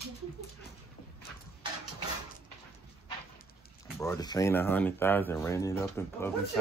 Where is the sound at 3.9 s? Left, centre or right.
Centre.